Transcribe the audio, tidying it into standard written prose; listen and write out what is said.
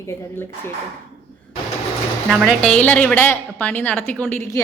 കാര്യങ്ങളൊക്കെ ചെയ്യട്ടെ. നമ്മുടെ ടൈലർ ഇവിടെ പണി നടത്തിക്കൊണ്ടിരിക്കുക.